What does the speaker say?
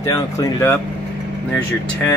Down, clean it up. And there's your 10.